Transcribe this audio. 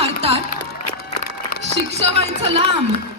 मारतात, शिक्षा व्हायचं लांब.